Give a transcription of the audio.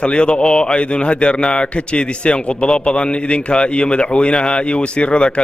Iyada oo aydun hadeerna ka jeediseen khudbado badan idinka iyo madaxweynaha iyo wasiirada kale.